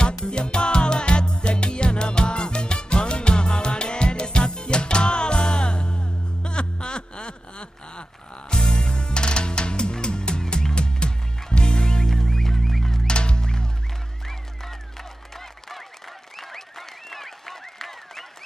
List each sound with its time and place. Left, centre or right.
0.0 s music: left; by 13.0 s centre
13.0 s music: left
16.3 s applause: centre